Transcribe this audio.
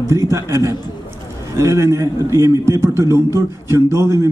Drita e vet. Edhe ne jemi tepër të lumtur që ndodhemi.